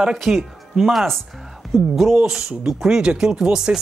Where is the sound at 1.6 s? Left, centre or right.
Centre.